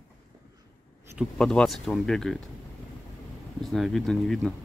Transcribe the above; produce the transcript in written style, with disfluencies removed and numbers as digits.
Штук по 20 он бегает. Не знаю, видно, не видно.